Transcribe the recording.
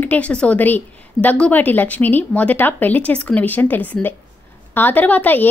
వెంకటేష్ సోదరి దగ్గుబాటి లక్ష్మిని మొదట పెళ్లి చేసుకున్న విషయం తెలిసిందే. ఆ తర్వాత.